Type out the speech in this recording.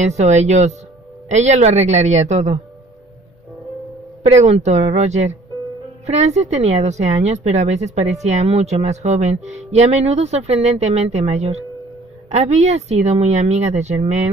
Ella lo arreglaría todo. Preguntó Roger. Frances tenía 12 años, pero a veces parecía mucho más joven y a menudo sorprendentemente mayor. Había sido muy amiga de Germaine.